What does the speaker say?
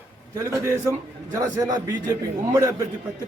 Telugu Desam, Janasena, BJP ఉమ్మడి అభ్యర్థి ప్రతి.